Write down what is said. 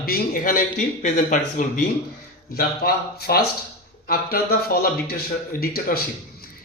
Being এখানে একটি present participle, being the first after the fall of dictatorship.